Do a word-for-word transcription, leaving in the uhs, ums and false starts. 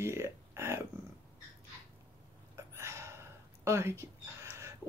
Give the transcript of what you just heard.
Um, Og.